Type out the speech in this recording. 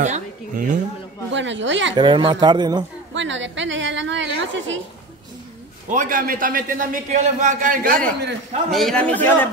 Bueno, yo ya. Pero es más tarde, ¿no? Bueno, depende, ya a las 9 de la noche sí. Oiga, me está metiendo a mí que yo le voy a caer el gato, mire. Mire la misión.